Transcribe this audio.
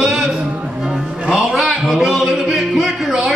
All right, we'll go a little bit quicker. Are